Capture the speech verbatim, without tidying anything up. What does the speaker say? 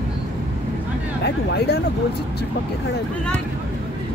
Bat wide है ना, गोल से चिपक के खड़ा है तू।